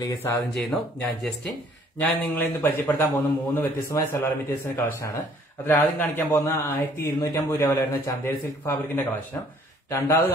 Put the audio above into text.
സ്വാഗതം ചെയ്യുന്നു. ഞാൻ ജസ്റ്റിൻ. ഞാൻ നിങ്ങളെ ഇന്ന് പരിചയപ്പെടുത്താൻ പോകുന്ന മൂന്ന് വ്യത്യസ്തമായ സൽവാർ മെറ്റീരിയൽസിന്റെ കളക്ഷനാണ്. അതിൽ ആദ്യം കാണിക്കാൻ പോകുന്ന 1250 രൂപ വില വരുന്ന ചന്ദേരി സിൽക്ക് ഫാബ്രിക്കിന്റെ കളക്ഷൻ. രണ്ടാമത്